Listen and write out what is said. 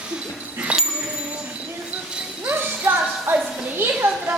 Ну що ж, ось приїхав.